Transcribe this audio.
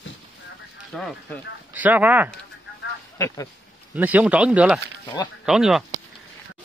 12块。 12块2。那行，我找你得了。找吧，找你吧。